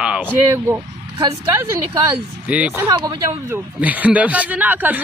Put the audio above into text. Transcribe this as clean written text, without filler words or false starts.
Yego, kazi kazi ni kazi. Ese ntabwo mujya mubyumva? Akazi ni akazi.